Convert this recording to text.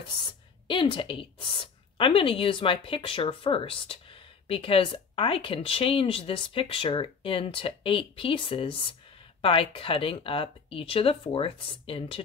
Into eighths. I'm going to use my picture first because I can change this picture into 8 pieces by cutting up each of the fourths into